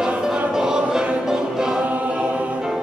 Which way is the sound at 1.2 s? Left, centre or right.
Centre.